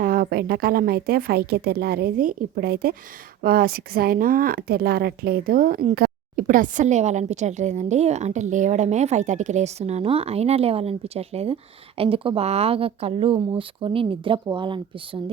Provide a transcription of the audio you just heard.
ఎండాకాలం అయితే 5కే తెల్లారేది, ఇప్పుడైతే 6 అయినా తెల్లారట్లేదు. ఇంకా ఇప్పుడు అస్సలు లేవాలనిపించట్లేదండి. అంటే లేవడమే 5:30కి లేస్తున్నాను, అయినా లేవాలనిపించట్లేదు. ఎందుకో బాగా కళ్ళు మూసుకొని నిద్రపోవాలనిపిస్తుంది.